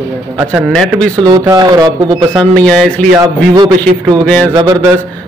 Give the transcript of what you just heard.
अच्छा, नेट भी स्लो था और आपको वो पसंद नहीं आया, इसलिए आप वीवो पे शिफ्ट हो गए हैं। ज़बरदस्त।